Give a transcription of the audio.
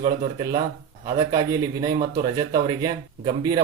ದೊರೆತಿಲ್ಲ. ಅದಕ್ಕಾಗಿ ಇಲ್ಲಿ ವಿನಯ್ ಮತ್ತು ರಜತ್ ಅವರಿಗೆ ಗಂಭೀರ.